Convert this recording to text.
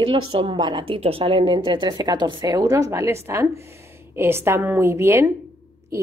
Son baratitos, salen entre 13 y 14 euros, ¿vale? Están muy bien.